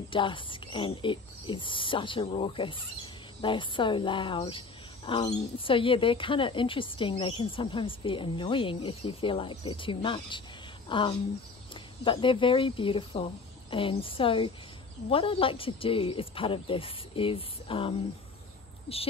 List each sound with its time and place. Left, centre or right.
0.1 s speech: centre